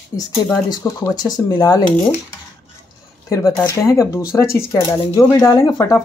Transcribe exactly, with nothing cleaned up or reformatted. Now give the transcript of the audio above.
इसके बाद इसको खूब अच्छे से मिला लेंगे। फिर बताते हैं कि अब दूसरा चीज़ क्या डालेंगे। जो भी डालेंगे फटाफट।